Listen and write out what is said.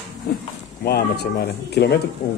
Mamă, ce mare. Kilometru?